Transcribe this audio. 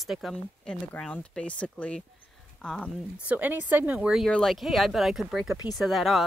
Stick them in the ground, basically. So any segment where you're like, hey, I bet I could break a piece of that off.